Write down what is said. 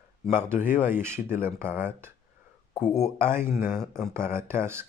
Mardoheu a ieșit de la împărat cu o haină împărătească.